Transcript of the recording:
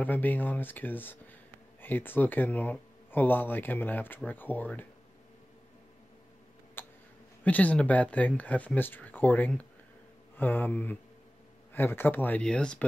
If I'm being honest, because it's looking a lot like I'm going to have to record. Which isn't a bad thing. I've missed recording. I have a couple ideas, but